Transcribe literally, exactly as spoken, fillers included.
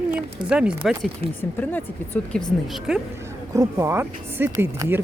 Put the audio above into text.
Замість двадцять вісім, тринадцять відсотків знижки. Крупа «Ситий двір».